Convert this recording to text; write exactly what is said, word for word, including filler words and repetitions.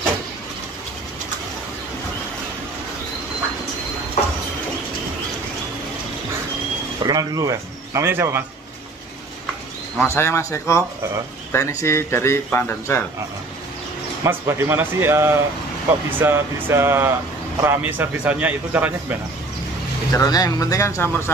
Perkenal dulu, Mas. Namanya siapa, Mas? Nama saya Mas Eko, Uh-uh. teknisi dari Pandan Shell. Uh-uh. Mas, bagaimana sih uh, kok bisa bisa rame servisannya itu, caranya gimana? Caranya yang penting kan.